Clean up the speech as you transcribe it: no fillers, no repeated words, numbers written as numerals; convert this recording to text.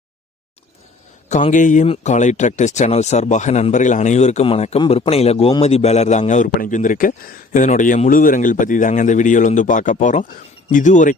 காங்கேயம் காலை tractors channel சார்பாக நண்பர்கள் அனைவருக்கும் வணக்கம். விற்பனையில் கோமதி பேலர் தாங்க விற்பனைக்கு வந்திருக்கு. இதனுடைய முழு விவரங்கள் பற்றி தாங்க இந்த வீடியோவில் வந்து பார்க்க போகிறோம். இதுவரைக்கும்.